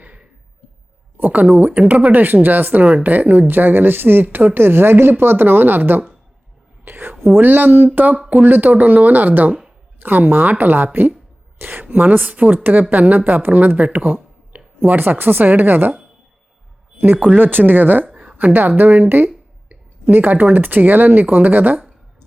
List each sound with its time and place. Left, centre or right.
0.0 s a sound: right
1.1 s a woman's voice: right
6.8 s whispering: right
7.3 s a woman's voice: right
7.9 s a woman's voice: right
12.2 s a woman's voice: right
17.3 s a woman's voice: right
18.1 s a sound: right
18.3 s a woman's voice: right